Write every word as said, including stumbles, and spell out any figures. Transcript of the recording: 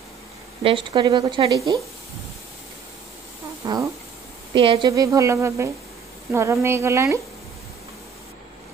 Rest କରିବାକୁ ଛାଡ଼ିକି। ଆଉ ପିଆଜ ବି ଭଲ ଭାବେ ନରମ ହେଇଗଲାଣି।